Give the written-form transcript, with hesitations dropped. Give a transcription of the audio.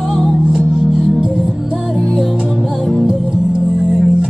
함께한 날이 얼마인데.